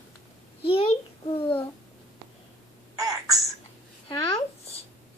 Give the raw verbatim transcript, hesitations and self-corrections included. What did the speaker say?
U X. H.